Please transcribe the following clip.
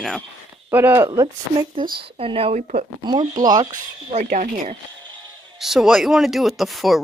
But let's make this, and now we put more blocks right down here. So what you want to do with the 4